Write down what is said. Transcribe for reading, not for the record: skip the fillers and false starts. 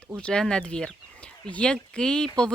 Уже на двір, який повинен.